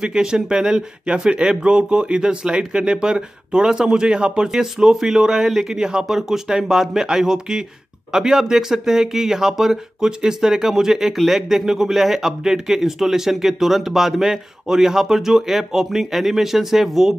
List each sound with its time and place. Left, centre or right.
0.0 s speech: centre
5.8 s speech: centre
6.0 s speech: centre